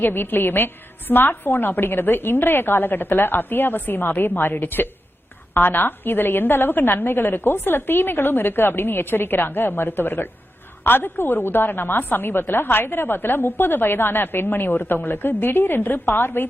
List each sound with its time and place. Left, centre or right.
0.0 s a woman's voice: left